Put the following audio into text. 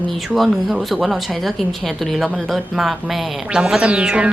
มีช่วงนึงที่เรารู้สึกว่าเราใช้สกินแคร์ตัวนี้แล้วมันเลิศมากแม่ แล้วมันก็จะมีช่วง